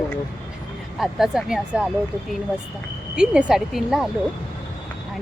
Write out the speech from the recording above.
आत्ताच आम्ही असं आलो होतो 3 वाजता, 3 नाही, 3:30ला आलो. आणि.